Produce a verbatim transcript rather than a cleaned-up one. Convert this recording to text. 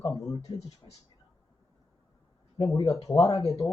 문을 틀어질 수가 있습니다. 그럼 우리가 도활하게도.